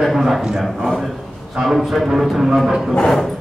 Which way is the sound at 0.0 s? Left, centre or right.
Centre.